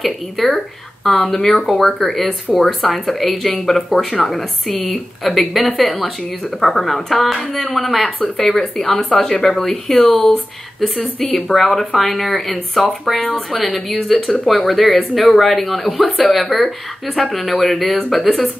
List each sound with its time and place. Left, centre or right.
0.0 s speech: centre
1.0 s speech: centre
8.2 s speech: centre
16.0 s speech: centre
16.3 s speech: centre